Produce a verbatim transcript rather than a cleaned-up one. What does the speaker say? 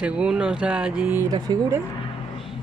Según nos da allí la figura.